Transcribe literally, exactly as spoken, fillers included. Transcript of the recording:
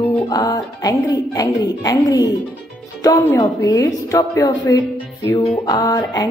You are angry, angry, angry, stomp your feet, stop your feet. If you are angry.